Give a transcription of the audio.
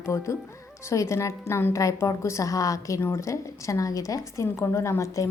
So ಇದನ್ನು ನಾನು ಟ್ರೈಪಾಡ್ಗೂ ಸಹ ಹಾಕಿ ನೋಡಿದೆ, ಚೆನ್ನಾಗಿದೆ. ತಿನ್ಕೊಂಡು ನಮ್ಮ ಅತ್ತೆ.